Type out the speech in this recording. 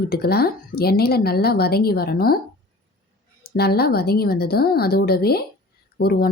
விட்டுக்கலாம். எண்ணெயில் நல்லா வதங்கி வரணும். நல்லா வதங்கி வந்ததும் அதோடவே ஒரு